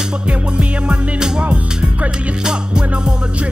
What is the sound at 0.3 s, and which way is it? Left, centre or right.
Music, right.